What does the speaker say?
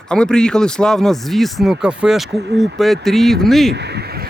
А ми приїхали в славно звісну кафешку у Петрівни.